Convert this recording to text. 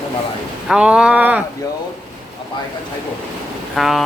ทำอะไร อ๋อ เดี๋ยวเอาไปก็ใช้หมด อ๋อ